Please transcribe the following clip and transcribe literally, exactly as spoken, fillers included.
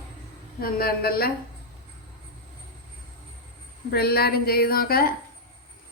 ഉണ്ടല്ലേ? അപ്പോൾ എല്ലാവരും ചെയ്ത് നോക്കാം.